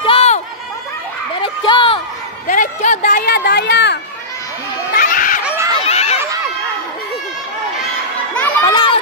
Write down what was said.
Diretso! Diretso! Diretso! Daya! Daya! Palaod!